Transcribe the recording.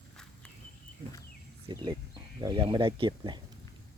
เศษเหล็กเรายังไม่ได้เก็บเลย